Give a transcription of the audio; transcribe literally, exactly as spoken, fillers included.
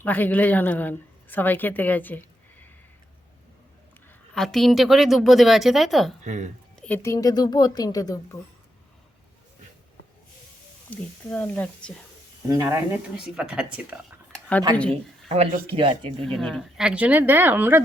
বাকিগুলো জনগণ সবাই খেতে গেছে। আর তিনটে করে দুব্বো দেওয়া আছে, তাই তো? হ্যাঁ। এ তিনটে দুব্বো, ও তিনটে দুব্বো। দেখতে দারুণ লাগছে। নারায়ণের তুলসী পাতা আছে তো। আর দুজন থাকবে, আবার লক্ষ্মীরও আছে, দুজনেরই। একজনের দেয় আমরা।